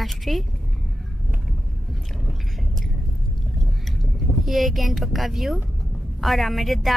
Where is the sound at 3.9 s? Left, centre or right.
Centre.